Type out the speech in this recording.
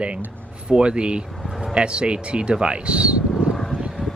For the SAT device.